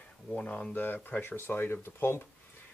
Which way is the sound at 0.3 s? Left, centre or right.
Left.